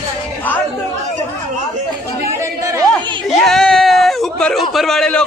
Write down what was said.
ये ऊपर ऊपर वाले लोग।